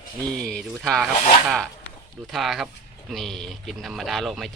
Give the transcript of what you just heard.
นี่ดูท่าครับดูท่าดูท่าครับ นี่กินธรรมดาโลกไม่